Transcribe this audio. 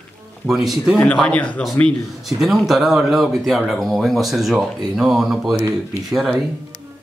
Bueno, y si tenés En los años 2000. Si tenés un tarado al lado que te habla, como vengo a hacer yo, ¿no podés pifiar ahí?